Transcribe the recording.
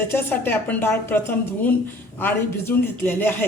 त्याच्यासाठी आपण डाळ प्रथम धुवून आणि भिजवून घेतलेले आहे.